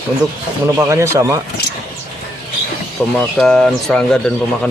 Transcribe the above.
Untuk menu pakannya sama, pemakan serangga dan pemakan